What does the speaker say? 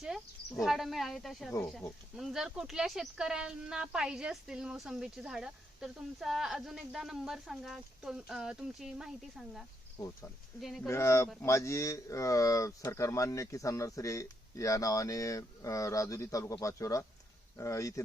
झाडं मिळावीत अशी अपेक्षा. हो. मग जर कुठल्या शेतकऱ्यांना पाहिजे असतील मोसंबीची झाडं तर तुमचा अजून एकदा नंबर सांगा, तुमची माहिती सांगा. हो, चालेल. जेणेकरून संपर्क. माझी सरकार मान्य किसान नर्सरी या नावाने राजुरी, तालुका पाचोरा इथे.